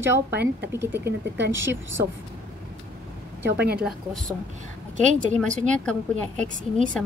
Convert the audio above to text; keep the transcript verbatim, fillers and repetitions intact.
Jawapan, tapi kita kena tekan shift solve. Jawapannya adalah kosong. Okey, jadi maksudnya kamu punya X ini sama.